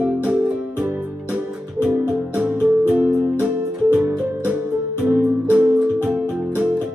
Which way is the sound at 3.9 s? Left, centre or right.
Right.